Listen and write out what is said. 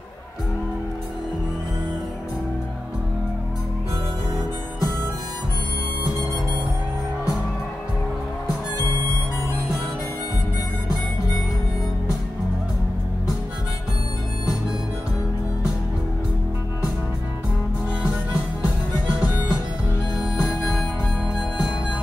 (no speech)